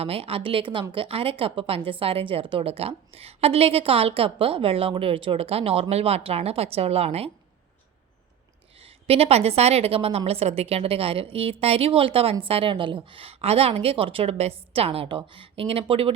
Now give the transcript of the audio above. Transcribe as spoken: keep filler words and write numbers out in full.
അതിലേക്ക് നമുക്ക് അര കപ്പ് പഞ്ചസാരയും ചേർത്ത് കൊടുക്കാം. അതിലേക്ക് കാൽ കപ്പ് വെള്ളവും കൂടി ഒഴിച്ചു കൊടുക്കാം. നോർമൽ വാട്ടറാണ്, പച്ചവെള്ളമാണ്. പിന്നെ പഞ്ചസാര എടുക്കുമ്പോൾ നമ്മൾ ശ്രദ്ധിക്കേണ്ട ഒരു കാര്യം, ഈ തരി പോലത്തെ പഞ്ചസാര ഉണ്ടല്ലോ, അതാണെങ്കിൽ കുറച്ചുകൂടി ബെസ്റ്റാണ് കേട്ടോ. ഇങ്ങനെ പൊടി പൊടി.